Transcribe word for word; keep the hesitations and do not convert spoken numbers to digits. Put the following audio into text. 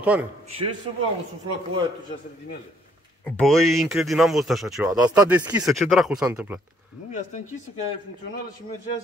Toane. Ce să bă, am suflat cu aia atunci sărit din ele. Băi, incredibil, n-am văzut așa ceva. Dar asta deschisă, ce dracu s-a întâmplat? Nu, ea stă închisă, că ea e funcțională și mergea.